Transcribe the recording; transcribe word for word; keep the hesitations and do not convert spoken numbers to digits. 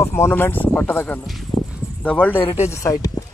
Of monuments Pattadakal, the world heritage site.